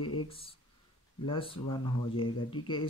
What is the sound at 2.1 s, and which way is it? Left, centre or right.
Speech, centre.